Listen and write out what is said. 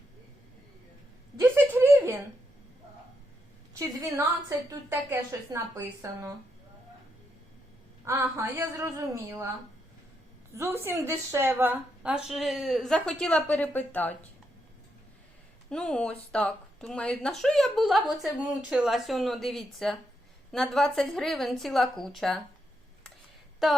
10 гривень? Чи 12, тут таке щось написано. Ага, я зрозуміла. Зовсім дешева. Аж захотіла перепитати. Ну, ось так. Думаю, на що я була б оце мучилась, воно, дивіться. На 20 гривень ціла куча.